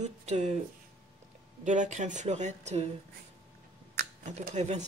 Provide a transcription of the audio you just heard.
De la crème fleurette, à peu près 20.